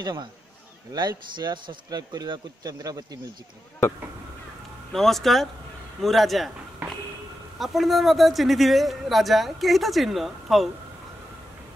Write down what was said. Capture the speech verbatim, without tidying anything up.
ଜମା like, share, subscribe କରିବାକୁ ଚନ୍ଦ୍ରାବତୀ ମ୍ୟୁଜିକ୍ରେ। ନମସ୍କାର, ମୁଁ ରାଜା। ଆପଣ ତ ମୋତେ ଚିହ୍ନିଥିବେ, ରାଜା କେହି ତ ଚିହ୍ନ। ହଉ।